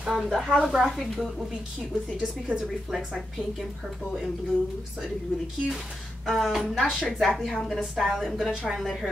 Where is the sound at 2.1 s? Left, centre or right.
Right.